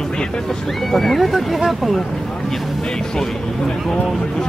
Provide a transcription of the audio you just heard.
Так вони так і гепали. Ні, і що, і ніхто.